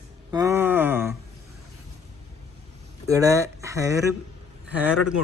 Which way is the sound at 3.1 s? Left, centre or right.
Centre.